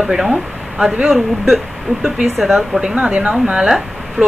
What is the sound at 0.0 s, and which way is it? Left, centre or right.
Speech, centre.